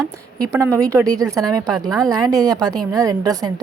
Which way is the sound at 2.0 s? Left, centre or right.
Centre.